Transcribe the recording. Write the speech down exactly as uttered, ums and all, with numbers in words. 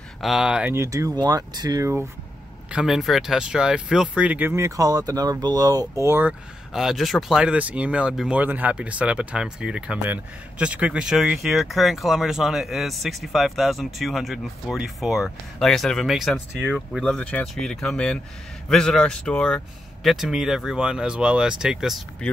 uh, and you do want to come in for a test drive, feel free to give me a call at the number below, or uh, just reply to this email. I'd be more than happy to set up a time for you to come in. Just to quickly show you here, current kilometers on it is sixty-five thousand two hundred forty-four. Like I said, if it makes sense to you, we'd love the chance for you to come in, visit our store, get to meet everyone, as well as take this beautiful